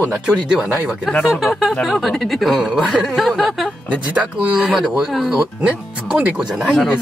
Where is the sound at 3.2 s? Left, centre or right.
Centre.